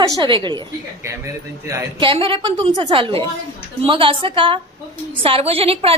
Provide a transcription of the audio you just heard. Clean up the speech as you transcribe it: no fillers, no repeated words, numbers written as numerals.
भाषा वेगळी आहे. कॅमेरे त्यांचे आहेत. कॅमेरे पण तुमचं चालू आहे, मग असं का सार्वजनिक?